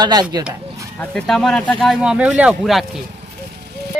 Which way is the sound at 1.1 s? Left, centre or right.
Centre.